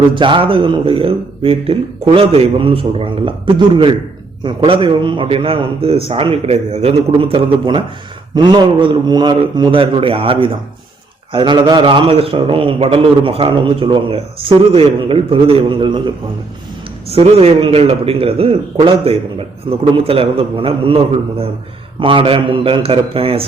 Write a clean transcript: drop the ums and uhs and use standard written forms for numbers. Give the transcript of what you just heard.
ஒரு ஜாதகனுடைய வீட்டில் குலதெய்வம்னு சொல்கிறாங்கல்ல, பிதுர்கள். குலதெய்வம் அப்படின்னா வந்து சாமி கிடையாது, அது வந்து குடும்பத்திலிருந்து போன முன்னோர்கள் மூதாதையர்களுடைய ஆவி தான். அதனால தான் ராமகிருஷ்ணரும் வடலூர் மகானும் வந்து சொல்லுவாங்க, சிறு தெய்வங்கள் பெரு தெய்வங்கள்னு சொல்லுவாங்க. சிறு தெய்வங்கள் அப்படிங்கிறது குல தெய்வங்கள். அந்த குடும்பத்தில் இறந்து போன முன்னோர்கள் மாடை, முண்டன், கருப்பன்,